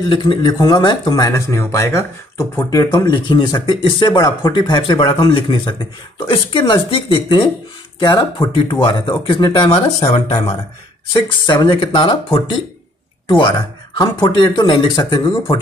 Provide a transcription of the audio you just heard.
लिखूंगा मैं तो माइनस नहीं हो पाएगा, तो 48 तो हम लिख ही नहीं सकते, इससे बड़ा 45 से बड़ा तो हम लिख नहीं सकते। तो इसके नजदीक देखते हैं क्या आ रहा, 42 आ रहा था, और कितने टाइम आ रहा है, 7 टाइम आ रहा है, 6 7 या कितना आ रहा, 42 आ रहा है। हम 48 तो नहीं लिख सकते क्योंकि।